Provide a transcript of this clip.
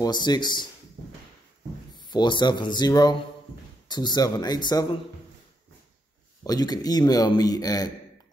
646-470-2787. Or you can email me at